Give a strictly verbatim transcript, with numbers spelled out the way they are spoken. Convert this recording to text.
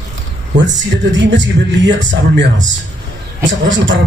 وهذا السيد هذا ديما تيبان ليا صعب الميراث، ما تقدرش نقرب.